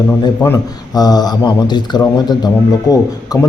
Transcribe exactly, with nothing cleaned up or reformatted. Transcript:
પણ આમાં આમંત્રિત કરવામાં આવ્યા હતા. તમામ લોકો કમલ.